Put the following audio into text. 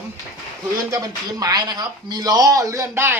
พื้นก็เป็นพื้นไม้นะครับ มีล้อเลื่อนได้